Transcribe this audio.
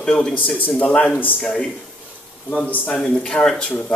Building sits in the landscape and understanding the character of